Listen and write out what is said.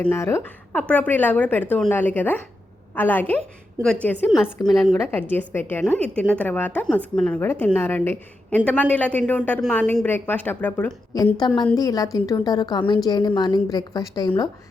తిన్నారు. అప్పుడప్పుడు ఇలా కూడా పెడుతూ ఉండాలి కదా. అలాగే ఇంకొచ్చేసి మస్క్ మిలన్ కూడా కట్ చేసి పెట్టాను. ఇది తిన్న తర్వాత మస్క్ మిలన్ కూడా తిన్నారండి. ఎంతమంది ఇలా తింటూ ఉంటారు మార్నింగ్ బ్రేక్ఫాస్ట్ అప్పుడప్పుడు? ఎంతమంది ఇలా తింటూ ఉంటారో కామెంట్ చేయండి మార్నింగ్ బ్రేక్ఫాస్ట్ టైంలో.